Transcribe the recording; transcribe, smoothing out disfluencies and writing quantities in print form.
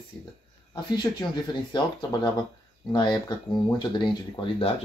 A Fisher tinha um diferencial que trabalhava na época com um antiaderente de qualidade.